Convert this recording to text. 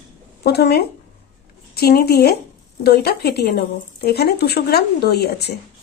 প্রথমে চিনি দিয়ে দইটা ফেটিয়ে নেব। তো এখানে 200 গ্রাম দই আছে।